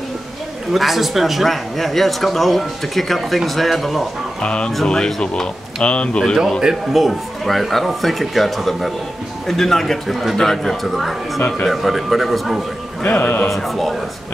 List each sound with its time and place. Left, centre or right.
0.7 s speech: centre
4.4 s speech: left
6.6 s speech: centre
13.0 s speech: left
13.5 s speech: centre